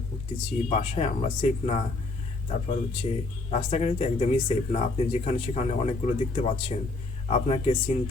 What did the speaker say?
করতেছি, বাসায় আমরা সেফ না, তারপর হচ্ছে রাস্তাঘাটে তো একদমই সেফ না। আপনি যেখানে সেখানে অনেকগুলো দেখতে পাচ্ছেন, আপনাকে।